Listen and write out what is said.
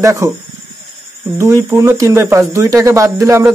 দেখো 2 পূর্ণ 3/5, দুইটাকে বাদ দিলে আমরা